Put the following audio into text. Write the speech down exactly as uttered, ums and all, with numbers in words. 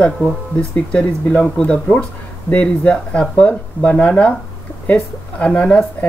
ಸಾಕು. This picture is belong to the fruits. There is a apple, banana, yes, ananas.